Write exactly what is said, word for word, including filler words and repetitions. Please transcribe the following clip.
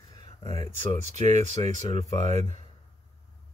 All right, so it's J S A certified.